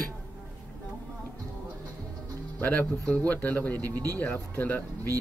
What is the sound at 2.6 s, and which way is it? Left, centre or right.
Speech, left.